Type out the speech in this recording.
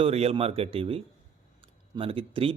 Real market TV. మనకి 3.